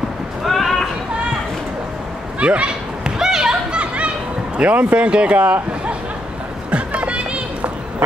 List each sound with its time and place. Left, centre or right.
0.5 s a sound: centre
2.4 s a man's voice: right
3.0 s children playing: centre
3.7 s children playing: right
4.6 s a man's voice: right
6.7 s music: right